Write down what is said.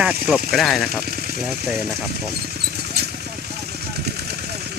าดกลบก็ได้นะครับ แล้วแต่นะครับผม